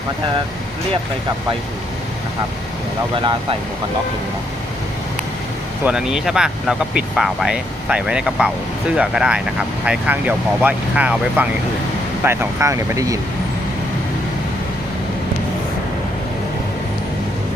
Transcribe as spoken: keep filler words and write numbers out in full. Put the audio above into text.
มันจะเรียบไปกับใบหูนะครับ เดี๋ยวเราเวลาใส่หมวกกันน็อกอย่างนี้นะ ส่วนอันนี้ใช่ป่ะ เราก็ปิดฝาไว้ใส่ไว้ในกระเป๋าเสื้อก็ได้นะครับ ใช้ข้างเดียวพอว่าอีกข้างเอาไว้ฟังอย่างอื่น ใส่สองข้างเดี๋ยวไม่ได้ยิน